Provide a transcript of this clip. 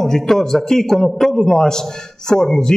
De todos aqui, quando todos nós formos.